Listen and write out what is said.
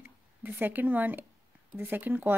The second column.